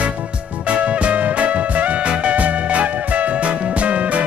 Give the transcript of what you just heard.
(no speech)